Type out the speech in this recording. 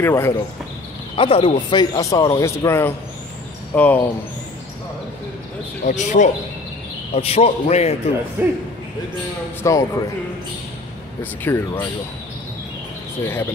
It right here though. I thought it was fake. I saw it on Instagram. A truck ran through Stonecrest. There's security right here. Say it happened.